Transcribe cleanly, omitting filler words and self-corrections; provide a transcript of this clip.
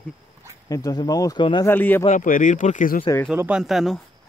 Entonces vamos a buscar una salida para poder ir, porque eso se ve solo pantano.